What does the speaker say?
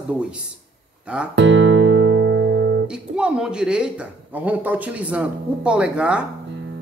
2, tá? E com a mão direita, nós vamos estar utilizando o polegar.